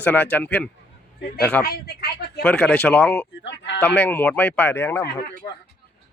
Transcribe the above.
ษณาจันเพ็ญ นะครับ เพิ่นก็ได้ฉลอง ตำแหน่งหมวดไม่ป้ายแดงนํครับ